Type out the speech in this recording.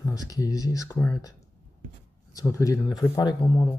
Plus kz squared. That's what we did in the free particle model.